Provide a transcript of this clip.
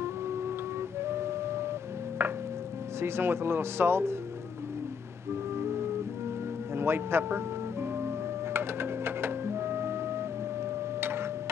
Season with a little salt and white pepper.